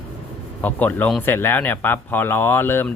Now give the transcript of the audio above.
พอกดลงเสร็จแล้วเนี่ยปั๊บพอล้อเริ่ม